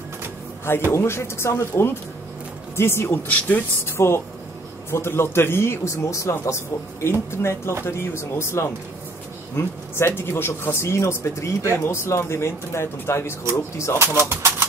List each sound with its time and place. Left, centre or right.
0.9 s speech: left
3.3 s speech: left
3.8 s speech: left
13.9 s speech: right